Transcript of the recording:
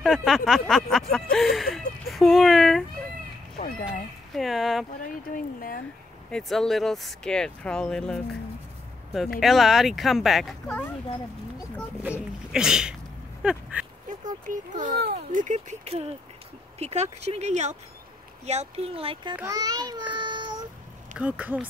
Poor. Poor guy. Yeah. What are you doing, man? It's a little scared, probably. Look. Look. Maybe Ella, Ari, come back. Maybe he got abused. Look at peacock. Look at peacock. Peacock, should we get yelp? Yelping like a peacock. Go close.